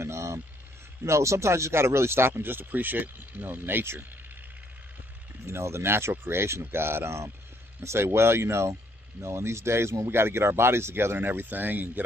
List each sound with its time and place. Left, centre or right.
0.0 s vehicle: right
1.0 s speech: right
5.5 s speech: right